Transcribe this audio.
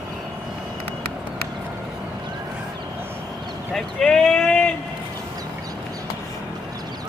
Change.